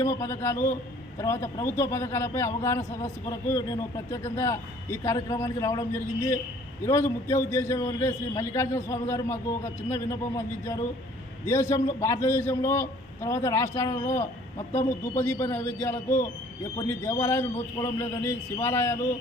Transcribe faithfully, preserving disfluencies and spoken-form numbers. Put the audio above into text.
పథకాలు, తర్వాత ప్రభుత్వ పథకాలపై అవగాహన సదస్సు కొరకు నేను ప్రత్యేకంగా ఈ కార్యక్రమానికి రావడం జరిగింది. ఈరోజు ముఖ్య ఉద్దేశం ఏమంటే, శ్రీ మల్లికార్జున స్వామి గారు మాకు ఒక చిన్న విన్నపం అందించారు. దేశంలో, భారతదేశంలో, తర్వాత రాష్ట్రాలలో మొత్తము ధూపదీప నైవేద్యాలకు కొన్ని దేవాలయాలు నోచుకోవడం లేదని, శివాలయాలు.